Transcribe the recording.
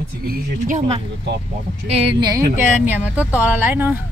Nhưng mà ê nè cái nè mà tôi to là lấy nó.